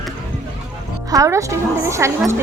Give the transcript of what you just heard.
Howrah station থেকে শালিমার।